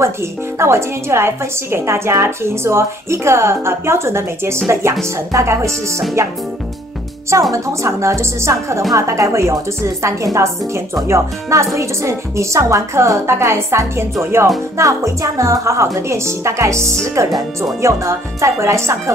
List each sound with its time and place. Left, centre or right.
0.0 s a woman's voice: right
7.5 s a woman's voice: right
14.8 s speech: right